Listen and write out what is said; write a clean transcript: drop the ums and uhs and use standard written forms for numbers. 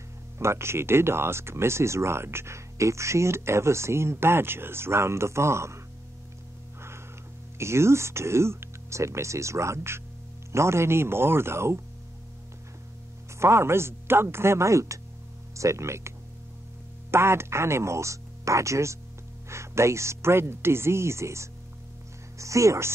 But she did ask Mrs. Rudge if she had ever seen badgers round the farm. "Used to," said Mrs. Rudge. "Not any more, though." "Farmers dug them out," said Mick. "Bad animals, badgers. They spread diseases. Fierce.